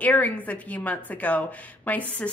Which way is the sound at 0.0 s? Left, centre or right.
Left.